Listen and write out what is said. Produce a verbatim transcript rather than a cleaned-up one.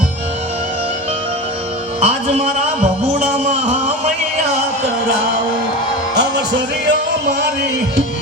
આજ મારા ભગુડામાં મૈયા કરાવો અવસર્યો મારી.